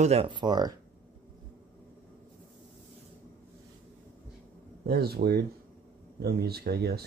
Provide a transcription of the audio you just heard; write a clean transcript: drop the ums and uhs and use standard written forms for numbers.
That far. That is weird. No music, I guess.